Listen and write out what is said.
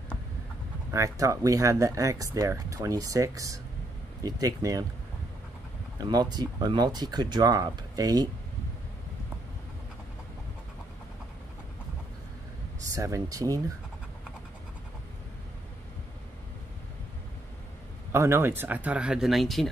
I thought we had the X there. 26. You think, man. A multi could drop. 8. 17. Oh no, it's, I thought I had the 19.